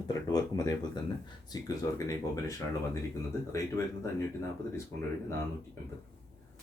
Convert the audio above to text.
Thread വർക്കും അതേപോലെ തന്നെ സീക്വൻസ് വർക്കിന്റെയും കോമ്പിനേഷനാണ് വന്നിരിക്കുന്നത്. റേറ്റ് വരുന്നത് 540, ഡിസ്കൗണ്ട് കഴിഞ്ഞ് 480.